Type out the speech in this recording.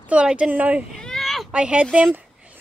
Thought I didn't know I had them.